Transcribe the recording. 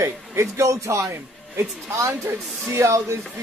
It's go time. It's time to see how this